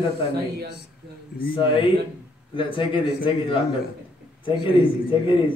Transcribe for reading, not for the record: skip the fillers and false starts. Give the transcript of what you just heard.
Tanween. Say, take it easy, take it easy, take it easy.